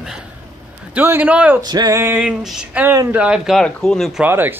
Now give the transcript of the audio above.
Doing an oil change, and I've got a cool new product.